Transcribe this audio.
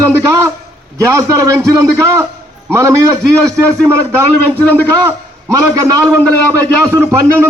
Gas ధర పెంచినందుక, మన మీద జిఎస్టీ వేసి మనకు ధరలు పెంచినందుక, మనకు 450 గ్యాసును 12.